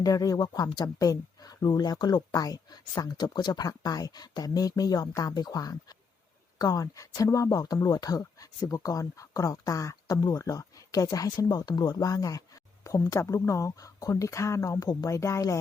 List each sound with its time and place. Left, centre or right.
0.0 s speech: left